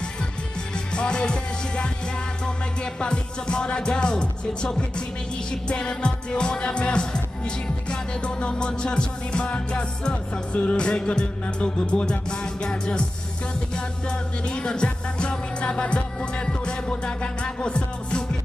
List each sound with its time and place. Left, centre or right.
0.9 s music: centre